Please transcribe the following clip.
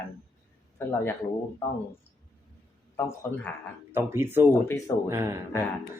ถ้าเราอยากรู้ต้องค้นหา ต้องพิสูจน์ ต้องพิสูจน์ อ่า